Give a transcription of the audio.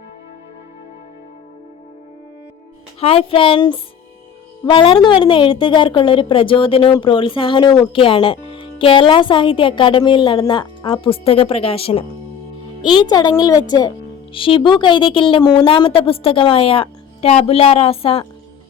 Hi friends, വളർന്നു വരുന്ന എഴുത്തുകാർക്കുള്ളൊരു പ്രചോദനവും പ്രോത്സാഹനവും ഒക്കെയാണ് കേരള സാഹിത്യ അക്കാദമിയിൽ നടന്ന ആ പുസ്തക പ്രകാശനം. ഈ ചടങ്ങിൽ വെച്ച് ഷിബു കൈതക്കലിന്റെ മൂന്നാമത്തെ പുസ്തകമായ ടാബുല റാസ,